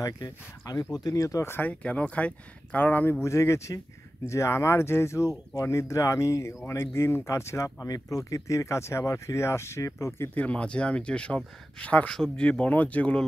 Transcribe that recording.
থাকে। আমি প্রতিনিয়ত খাই। কেন খাই? কারণ আমি বুঝে গেছি যে আমার যেহেতু অনিদ্রা আমি অনেক দিন কাটছিলাম, আমি প্রকৃতির কাছে আবার ফিরে আসছি। প্রকৃতির মাঝে আমি যেসব শাকসবজি বনজ যেগুলো।